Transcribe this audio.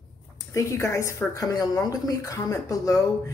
Thank you guys for coming along with me. Comment below.